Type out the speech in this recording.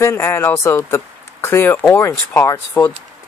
And also the clear orange parts for